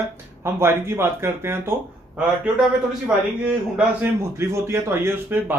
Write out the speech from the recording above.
हम वायरिंग की बात करते हैं तो टोयोटा में थोड़ी सी वायरिंग होंडा से मुख्तलिफ होती है, तो आइए उस पर बात।